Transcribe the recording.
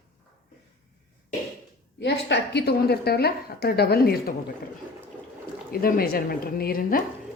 ಎಷ್ಟು ಅಕ್ಕಿ ತೊಗೊಂಡಿರ್ತೇವಲ್ಲ, ಅದ್ರ ಡಬಲ್ ನೀರು ತೊಗೋಬೇಕ್ರಿ. ಇದು ಮೆಜರ್ಮೆಂಟ್ ರೀ ನೀರಿಂದ.